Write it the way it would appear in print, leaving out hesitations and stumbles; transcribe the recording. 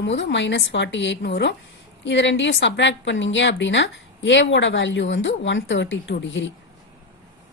போது -48னு வரும். இது ரெண்டையும் சப்ராக்ட் பண்ணீங்க அப்படின்னா ஏவோட வேல்யூ வந்து 132 டிகிரி.